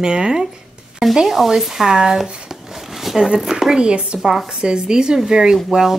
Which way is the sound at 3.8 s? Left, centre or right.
Right.